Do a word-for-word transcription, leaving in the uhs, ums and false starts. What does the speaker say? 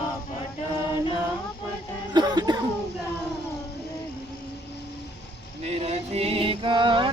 పఠన పఠనముగా. నిరచీక.